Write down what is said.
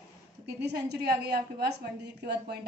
तो कितनी सेंचुरी आ गई आपके पास? वन डिजिट के बाद पॉइंट।